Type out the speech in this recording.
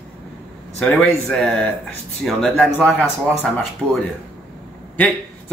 So anyways, on a de la misère à soir, ça marche pas, là. OK.